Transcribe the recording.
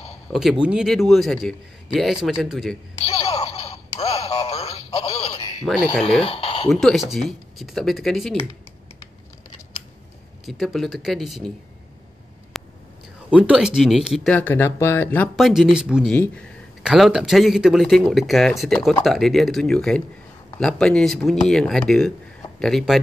Okey, bunyi dia dua saja. Dia X macam tu je. Manakala untuk SG, kita tak boleh tekan di sini. Kita perlu tekan di sini. Untuk SG ni, kita akan dapat 8 jenis bunyi. Kalau tak percaya, kita boleh tengok dekat setiap kotak dia, dia ada tunjukkan 8 jenis bunyi yang ada daripada.